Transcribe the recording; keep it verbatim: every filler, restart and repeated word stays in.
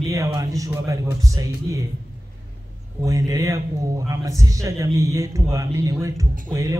Pia waandishi wa habari watusaidie kuendelea kuhamasisha jamii yetu, waamini wetu kuelewa.